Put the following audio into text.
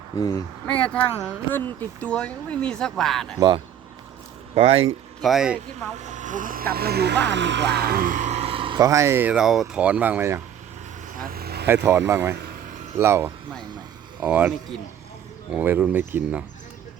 อืม แม้กระทั่งเงินติดตัวยังไม่มีสักบาทอ่ะ บ่เขาให้ คิดมาผมกลับมาอยู่บ้านดีกว่า เขาให้เราถอนบ้างไหมยัง ฮะ ให้ถอนบ้างไหมเหล้า ไม่ อ๋อ ไม่กิน โอ้วัยรุ่นไม่กินเนาะ